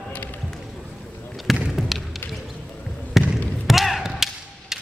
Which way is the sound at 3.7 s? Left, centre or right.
Centre.